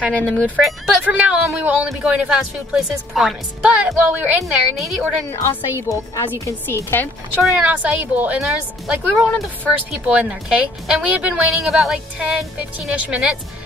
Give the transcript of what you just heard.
Kind of in the mood for it. But from now on, we will only be going to fast food places, promise. But while we were in there, Navy ordered an acai bowl, as you can see, okay? She ordered an acai bowl, and there's, like, we were one of the first people in there, okay? And we had been waiting about like 10, 15-ish minutes.